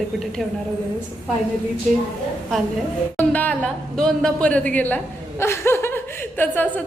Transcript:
कुठे ठेवणार वगैरे. फायनली ते आले. दोनदा आला, दोनदा परत गेला. त्याचं असं.